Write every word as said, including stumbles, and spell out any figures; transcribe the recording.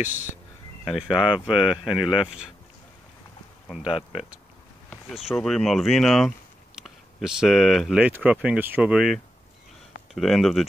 And if you have uh, any left on that bed. The strawberry Malvina is a late cropping strawberry to the end of the